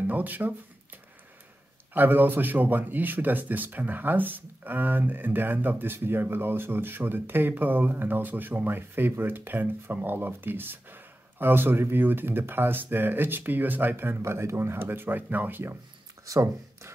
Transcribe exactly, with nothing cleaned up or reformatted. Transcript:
Noteshelf. I will also show one issue that this pen has, and in the end of this video I will also show the table and also show my favorite pen from all of these. I also reviewed in the past the H P U S I pen, but I don't have it right now here. So